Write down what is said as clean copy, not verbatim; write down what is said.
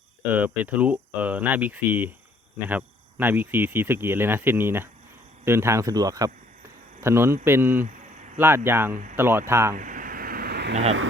ไปทะลุหน้าบิ๊กซีนะครับ หน้าบิ๊กซีศรีสะเกษเลยนะเส้นนี้นะ เดินทางสะดวกครับ ถนนเป็น ลาดยางตลอดทาง นะครับ